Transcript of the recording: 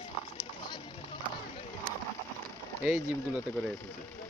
এই জিপগুলোতে করে এসেছি।